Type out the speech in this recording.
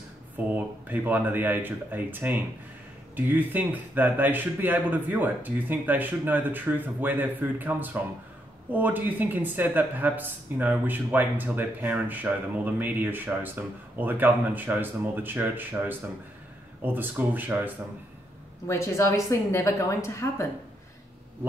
For people under the age of 18. Do you think that they should be able to view it? Do you think they should know the truth of where their food comes from? Or do you think instead that perhaps, you know, we should wait until their parents show them, or the media shows them, or the government shows them, or the church shows them, or the school shows them? Which is obviously never going to happen.